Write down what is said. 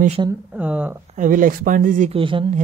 I will expand this equation.